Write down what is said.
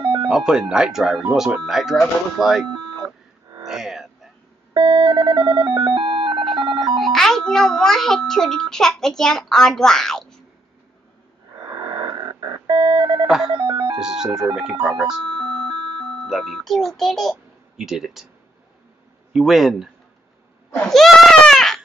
I'll put Night Driver. You want to see what Night Driver look like? Man. I don't want to the traffic jam or drive. Just as soon as we're making progress. Love you. Did we did it? You did it. You win. Yeah!